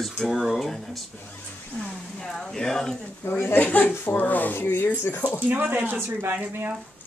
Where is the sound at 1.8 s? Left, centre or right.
Centre.